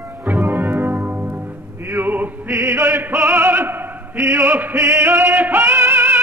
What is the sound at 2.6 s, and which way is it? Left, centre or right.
Opera, right.